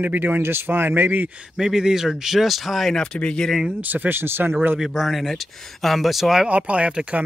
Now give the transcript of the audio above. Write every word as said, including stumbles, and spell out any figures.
To be doing just fine. Maybe maybe these are just high enough to be getting sufficient sun to really be burning it. Um, but so I, I'll probably have to come.